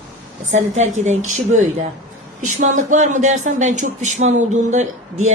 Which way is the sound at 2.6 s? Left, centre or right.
Right.